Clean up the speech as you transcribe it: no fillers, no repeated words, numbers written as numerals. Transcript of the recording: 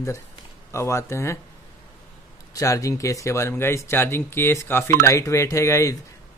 अंदर। अब आते हैं चार्जिंग केस के बारे में। Guys charging case काफ़ी लाइट वेट है गाइस।